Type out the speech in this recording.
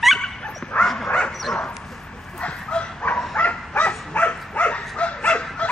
(no speech)